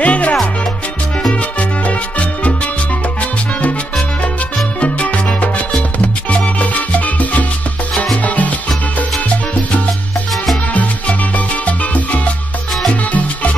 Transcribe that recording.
Negra.